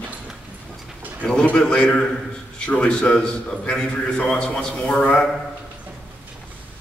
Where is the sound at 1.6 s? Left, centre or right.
Centre.